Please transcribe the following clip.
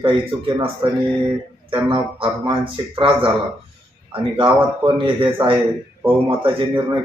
काही चुकी नसताना त्यांना फार मानसिक त्रास झाला आणि गावात पण हेच आहे, बहुमताचे निर्णय.